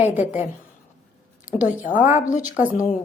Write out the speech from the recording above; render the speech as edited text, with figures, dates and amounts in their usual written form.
Йдете до яблучка, знову.